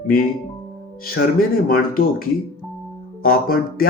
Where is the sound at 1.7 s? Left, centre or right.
Left.